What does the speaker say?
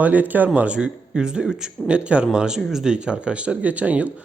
Faaliyet kar marjı %3, net kar marjı %2 arkadaşlar. Geçen yıl